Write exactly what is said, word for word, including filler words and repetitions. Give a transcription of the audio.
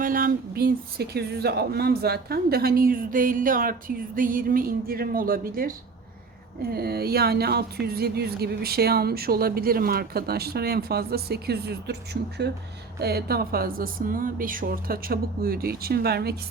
Bin sekiz yüze almam zaten de hani yüzde elli artı yüzde yirmi indirim olabilir. Ee, yani altı yüz yedi yüz gibi bir şey almış olabilirim arkadaşlar. En fazla sekiz yüzdür çünkü, e, daha fazlasını bir şorta çabuk büyüdüğü için vermek